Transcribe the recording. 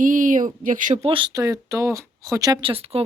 І якщо поштою, то хоча б частково.